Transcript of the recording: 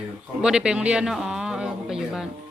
บ่ได้ไปโรงเรียนเนาะอ๋อเออก็อยู่บ้าน